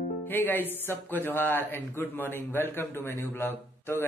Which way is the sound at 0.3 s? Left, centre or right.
Left.